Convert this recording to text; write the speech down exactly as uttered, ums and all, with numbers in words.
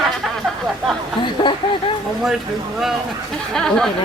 ผมไม่ถึงว่า